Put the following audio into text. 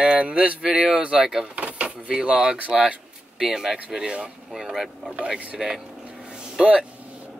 And this video is like a vlog slash BMX video. We're gonna ride our bikes today. But